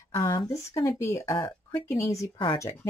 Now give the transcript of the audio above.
This is going to be a quick and easy project.